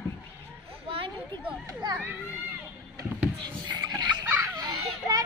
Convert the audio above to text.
1, 2, 3, go.